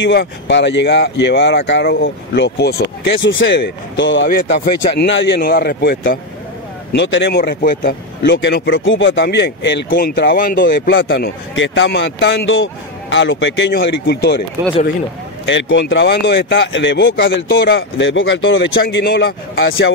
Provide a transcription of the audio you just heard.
Para llevar a cabo los pozos. ¿Qué sucede? Todavía esta fecha nadie nos da respuesta. No tenemos respuesta. Lo que nos preocupa también, el contrabando de plátano que está matando a los pequeños agricultores. ¿Dónde se origina? El contrabando está de Bocas del Toro, de Boca del Toro de Changuinola hacia